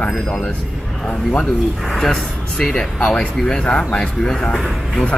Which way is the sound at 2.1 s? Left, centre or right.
Centre.